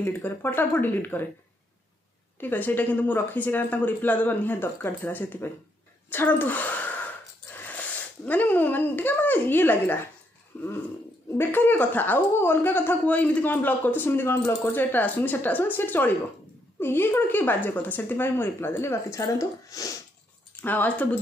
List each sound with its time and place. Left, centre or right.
0.0 s speech: left
2.4 s speech: left
8.3 s speech: left
20.6 s speech: left